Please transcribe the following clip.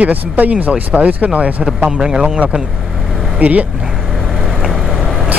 Give her some beans, I suppose, couldn't I? Instead of bumbling along like an idiot.